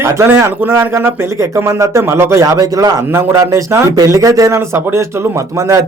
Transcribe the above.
అట్లనే అనుకున్న దానికన్నా పెళ్లికి ఎక్కువ మంది వస్తే మళ్ళీ ఒక 50 కిలోల అన్నం కూడా అండేసిన. ఈ పెళ్లికైతే నన్ను సపోర్ట్ చేసేటోళ్ళు మత్తు మంది.